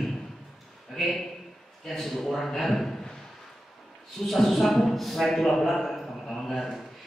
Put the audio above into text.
Oke? Jang suruh orang garu. Susah-susah pun selain tulang belakang, tamang-tamang garu.